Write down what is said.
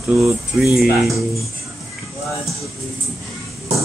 2, 3.